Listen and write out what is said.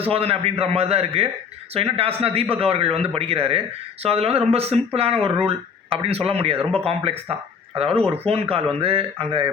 சோதனை அப்படின்ற மாதிரி தான் இருக்குது. ஸோ என்ன டாஸ்க்னா, தீபக் அவர்கள் வந்து படிக்கிறாரு. ஸோ அதில் வந்து ரொம்ப சிம்பிளான ஒரு ரூல் அப்படின்னு சொல்ல முடியாது, ரொம்ப காம்ப்ளெக்ஸ் தான். அதாவது ஒரு ஃபோன் கால் வந்து அங்கே.